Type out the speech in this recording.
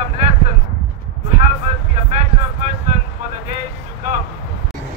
Lessons to help us be a better person for the days to come.